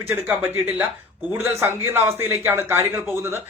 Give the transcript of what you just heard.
െടുക്കാൻ പറ്റിയിട്ടില്ല. കൂടുതൽ സങ്കീർണ അവസ്ഥയിലേക്കാണ് കാര്യങ്ങൾ പോകുന്നത്.